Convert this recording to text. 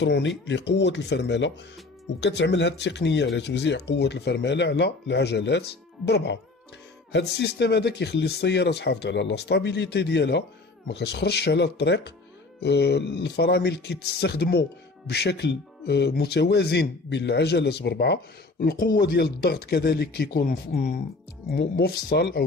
إلكتروني لقوه الفرمله، وكتعمل هذه التقنية على توزيع قوة الفرمله على العجلات بربعه. هذا ال système هذا كيخلي السيارة تحافظ على la stabilité ديالها، ما كتخرجش على الطريق. الفرامل كيتستخدموا بشكل متوازن بين العجلات بربعه. القوة ديال الضغط كذلك كيكون مفصل او.